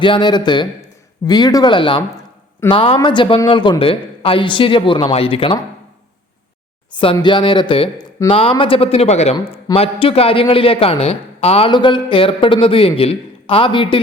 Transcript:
സന്ധ്യാനേരത്ത് വീടുകളെല്ലാം നാമജപങ്ങൾ കൊണ്ട് ഐശ്വര്യപൂർണമായിരിക്കണം. സന്ധ്യാനേരത്ത് നാമജപത്തിനു പകരം മറ്റു കാര്യങ്ങളിലേക്കാണ് ആളുകൾ ഏർപ്പെടുന്നത് എങ്കിൽ ആ വീട്ടിൽ